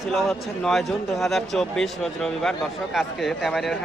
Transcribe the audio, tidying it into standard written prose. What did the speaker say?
ছিল হচ্ছে 9 জুন 2024 রোজ রবিবার। দর্শক, আজকে তেবাড়িয়ার।